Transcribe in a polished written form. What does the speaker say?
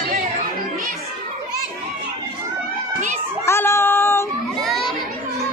Halo.